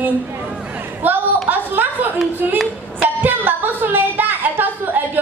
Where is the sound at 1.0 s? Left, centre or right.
Right.